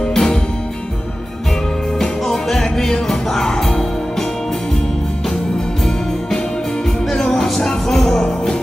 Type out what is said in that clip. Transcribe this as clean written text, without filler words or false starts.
On back being a bar. Better watch out for.